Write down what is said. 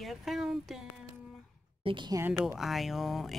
I found them. The candle aisle.